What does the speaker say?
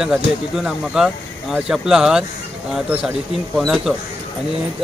घातले. तितून म्हाका चपला हार तो 3.5 पावनाचो आनी.